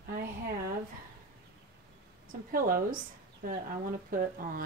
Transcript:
I have some pillows that I want to put on.